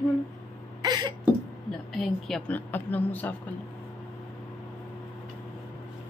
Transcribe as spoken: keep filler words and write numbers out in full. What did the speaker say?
लो, hanky अपना अपना मुंह साफ कर लो।